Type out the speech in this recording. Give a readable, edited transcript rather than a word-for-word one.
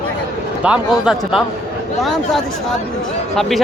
দাম কত যাচ্ছে? দাম? দাম চাচ্ছি 26। 26।